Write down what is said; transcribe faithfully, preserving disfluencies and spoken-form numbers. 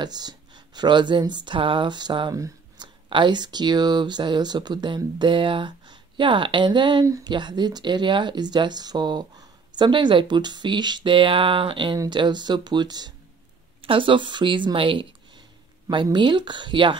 Frozen stuff, some ice cubes, I also put them there. Yeah, and then yeah, this area is just for, sometimes I put fish there, and also put, I also freeze my my milk. Yeah.